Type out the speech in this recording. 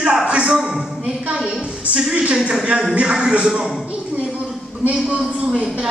Là, présent. Ներկա է։ C'est lui qui intervient miraculeusement. Ինքն է, որ ներգործում է։